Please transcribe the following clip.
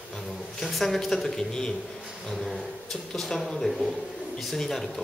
お客さんが来た時にちょっとしたものでこう椅子になると。